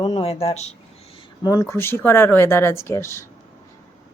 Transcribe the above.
Weather, মন খুশি করার ওয়েদার আজকের।